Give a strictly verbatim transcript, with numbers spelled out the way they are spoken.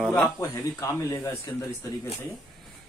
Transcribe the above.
पूरा आपको हैवी काम मिलेगा इसके अंदर इस तरीके से।